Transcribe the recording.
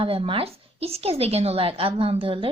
Ve Mars iç gezegen olarak adlandırılır.